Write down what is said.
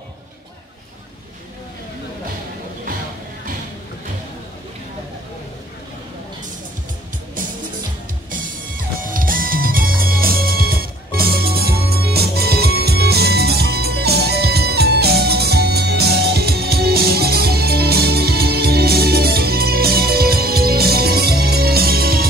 (no speech)